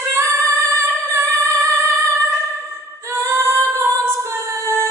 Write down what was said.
There, the bombs.